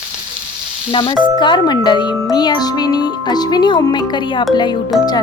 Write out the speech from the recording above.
नमस्कार मंडळी, मी अश्विनी, अश्विनी होममेकर या आपल्या यूट्यूब.